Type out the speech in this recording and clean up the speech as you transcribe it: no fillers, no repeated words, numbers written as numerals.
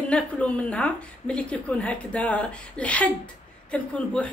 ناكلوا منها ملي كيكون هكذا الحد كنكون بوحدي.